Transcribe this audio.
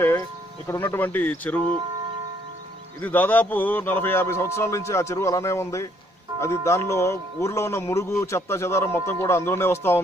ఇక్కడ ఉన్నటువంటి చెరువు ఇది దాదాపు 40-50 సంవత్సరాల నుంచి ఆ చెరువు అలానే ఉంది. అది దానిలో ఊర్లో ఉన్న మురుగు చెత్త చెదారం మొత్తం కూడా అందులోనే వస్తూ ఉంది.